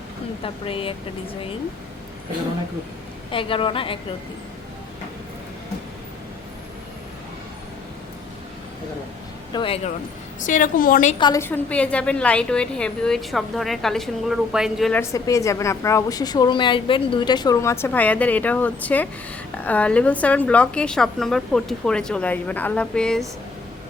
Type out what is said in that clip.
তারপরে এই একটা ডিজাইন। 11 আনা 1 রতি। 11 আনা 1 রতি। 11 আনা। এটাও 11 আনা। সো এরকম অনেক কালেকশন পেয়ে যাবেন, light weight, heavy weight, সব ধরনের কালেকশনগুলো রূপায়ণ জুয়েলার্সে পেয়ে যাবেন। আপনারা অবশ্যই শোরুমে আসবেন, দুইটা শোরুম আছে ভাইয়াদের। এটা হচ্ছে লেভেল 7 ব্লকে শপ নম্বর 44-এ চলে আসবেন। আল্লাহ হাফেজ।